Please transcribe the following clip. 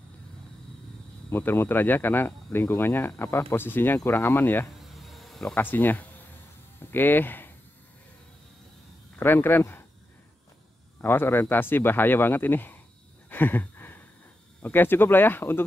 Muter-muter aja karena lingkungannya apa, posisinya kurang aman ya lokasinya. Oke. Keren keren. Awas orientasi, bahaya banget ini. Oke, cukup lah ya untuk.